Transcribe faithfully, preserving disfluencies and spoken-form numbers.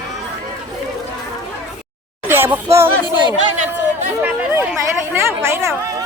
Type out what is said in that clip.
แกะบักโป่งที่นี่ ไปเลยนะไปแล้ว